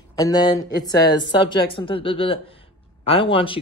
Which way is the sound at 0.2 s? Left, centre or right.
Centre.